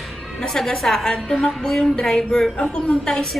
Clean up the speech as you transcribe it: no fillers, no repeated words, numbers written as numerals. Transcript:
Nasagasaan, tumakbo yung driver. Ang pumunta is